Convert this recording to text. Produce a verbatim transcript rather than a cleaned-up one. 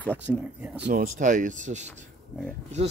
Flexing it, yes. No, it's tight. It's just, Okay. it's just.